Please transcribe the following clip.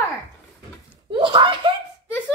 What? This